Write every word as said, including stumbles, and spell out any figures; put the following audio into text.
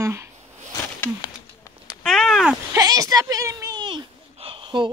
Ah! Hey, stop hitting me! Oh.